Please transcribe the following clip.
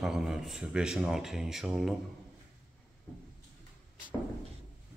Otağın ölçüsü 5-in 6-ya inşa olunub.